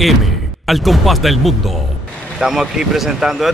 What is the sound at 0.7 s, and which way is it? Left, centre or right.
Speech, centre.